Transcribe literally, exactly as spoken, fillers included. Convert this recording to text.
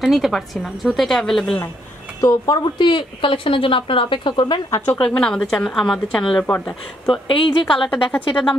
নিতে পারছি না, যেহেতু এটা অ্যাভেলেবেল নাই। তো পরবর্তী কালেকশনের জন্য আপনারা অপেক্ষা করবেন আর চোখ রাখবেন আমাদের চ্যানেল আমাদের চ্যানেলের পর্দায়। তো এই যে কালারটা দেখাচ্ছি, এটার দাম।